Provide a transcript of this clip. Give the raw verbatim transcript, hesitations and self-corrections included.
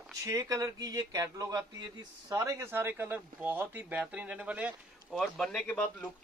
छह कलर की ये कैटलॉग आती है जी। सारे के सारे कलर बहुत ही बेहतरीन रहने वाले हैं और बनने के बाद लुक।